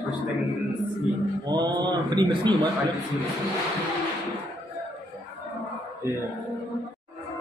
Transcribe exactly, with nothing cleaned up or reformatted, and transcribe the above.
Oh, peni mesni mat. Yeah.